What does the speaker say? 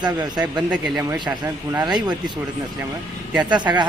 व्यवसाय बंद केल्यामुळे शासन कुणालाही वरती सोडत नसल्यामुळे त्याचा सगळा.